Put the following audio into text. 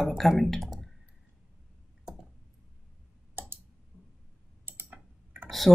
A comment. So